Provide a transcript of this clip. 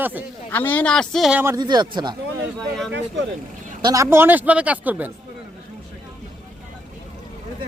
আছে, আমি এখানে আসছি, হ্যাঁ আমার দিতে যাচ্ছে না। তাহলে আপনি অনেস্টভাবে কাজ করবেন।